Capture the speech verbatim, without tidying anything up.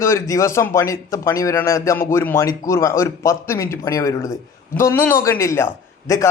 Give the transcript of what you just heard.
ഒരു ദിവസം പണി പണി വരണ ഇത് നമുക്ക് ഒരു മണിക്കൂർ ഒരു പത്ത് മിനിറ്റ് പണിയേ വരുള്ളത്. ഇതൊന്നും നോക്കേണ്ടിയില്ല. ഇത്.